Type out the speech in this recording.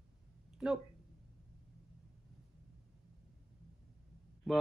Nope. Well,